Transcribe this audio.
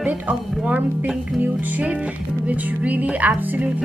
Bit of warm pink nude shade, which really absolutely